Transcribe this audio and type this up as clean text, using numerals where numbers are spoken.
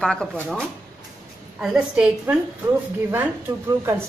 பார்க்க போகிறோம். அதில் statement, proof given, to prove.